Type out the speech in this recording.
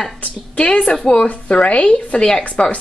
Gears of War 3 for the Xbox.